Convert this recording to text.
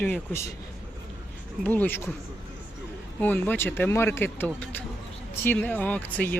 Якусь булочку. Вон, бачите, маркетопт. Ціни, акції.